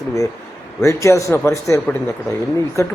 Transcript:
Wait చేయాల్సిన పరిస్థితి ఏర్పడింది. అక్కడ ఎన్ని ఇక్కట్లు.